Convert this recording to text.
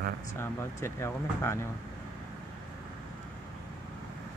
307 L ก็ไม่ขาดเนี่ย